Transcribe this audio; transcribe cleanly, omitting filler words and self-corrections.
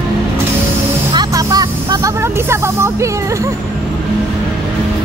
Ah, Papa belum bisa bawa mobil.